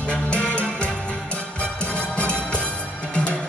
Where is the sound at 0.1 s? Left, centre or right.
Left.